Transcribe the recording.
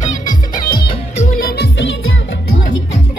नस गई तू ले नसी जा।